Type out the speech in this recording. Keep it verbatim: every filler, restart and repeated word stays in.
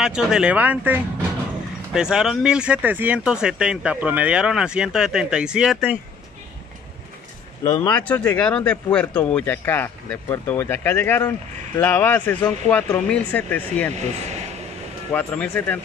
Machos de Levante pesaron mil setecientos setenta, promediaron a ciento setenta y siete. Los machos llegaron de Puerto Boyacá, de Puerto Boyacá llegaron. La base son cuatro mil setecientos. cuatro mil setecientos.